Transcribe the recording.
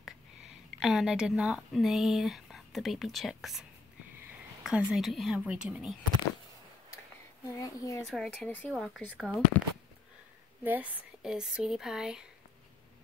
And I did not name the baby chicks because I do have way too many. Right here is where our Tennessee Walkers go. This is Sweetie Pie.